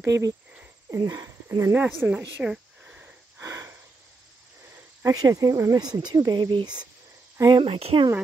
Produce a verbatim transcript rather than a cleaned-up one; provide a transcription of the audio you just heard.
Baby in, in the nest, I'm not sure. Actually, I think we're missing two babies. I have my camera.